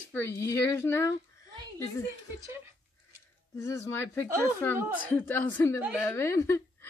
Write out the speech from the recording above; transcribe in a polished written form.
For years now. This is my picture from 2011.